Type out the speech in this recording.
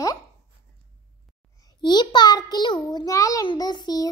ഈ പാർക്കിൽ ഊഞ്ഞാലുണ്ട്,